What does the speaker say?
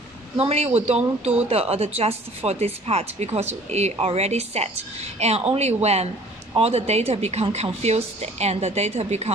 Normally we don't do the adjust for this part because it already set, and only when all the data become confused and the data become